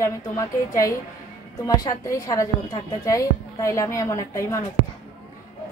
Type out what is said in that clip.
আমি তোমাকেই চাই, তোমার সাথেই সারা জীবন থাকতে চাই, তাইলে আমি এমন একটাই মানুষ।